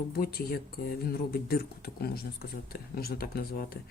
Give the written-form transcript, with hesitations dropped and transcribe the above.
Роботі, як він робить дирку, таку, можна сказати, можна так назвати.